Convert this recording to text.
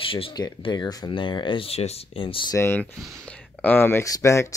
Just get bigger from there. It's just insane. Expect.